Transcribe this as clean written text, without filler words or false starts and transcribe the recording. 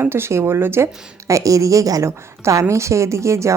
তো সে বললো যে এদিকে গেল। তো আমি সেদিকে।